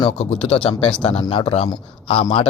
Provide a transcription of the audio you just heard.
ఒక్క గుద్దుతో చంపేస్తానన్నాడు రాము. ఆ మాట.